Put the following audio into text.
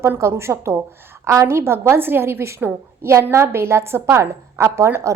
करू शकतो आणि भगवान श्री हरी विष्णू यांना बेलाचं पान आपण.